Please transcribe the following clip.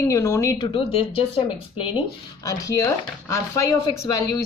You no need to do this, just I'm explaining. And here our phi of x value is